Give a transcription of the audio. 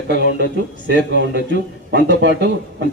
చక్కగా ఉండొచ్చు, సేఫ్గా ఉండొచ్చు. మనతో పాటు మన.